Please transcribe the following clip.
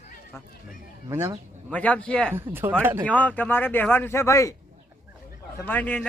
મજામાં? મજામાં છીએ, પણ ત્યાં તમારે બેહવાનું છે ભાઈ સમાજની અંદર.